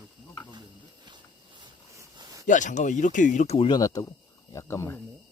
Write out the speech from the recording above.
야, 잠깐만, 이렇게 올려놨다고? 약간만.